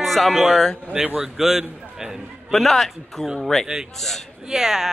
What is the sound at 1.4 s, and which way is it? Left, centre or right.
Speech, centre.